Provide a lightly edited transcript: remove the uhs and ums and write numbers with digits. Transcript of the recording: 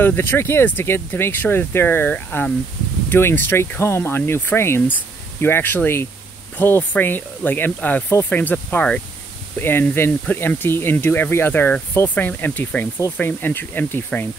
So the trick is to make sure that they're doing straight comb on new frames. You actually pull full frames apart and then put empty and do every other full frame, empty frame, full frame, empty frame.